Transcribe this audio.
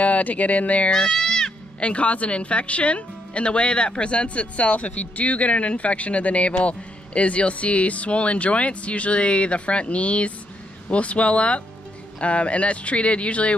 To get in there and cause an infection. And the way that presents itself, if you do get an infection of the navel, is you'll see swollen joints. Usually the front knees will swell up, and that's treated usually.